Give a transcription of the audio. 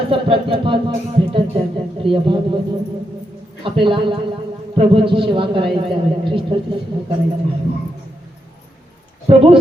असं प्रतिफळ भेटत जाईल. प्रिय भाऊ, आपल्याला प्रभूची सेवा करायची आहे, ख्रिस्ताची सेवा करायची आहे. प्रभू.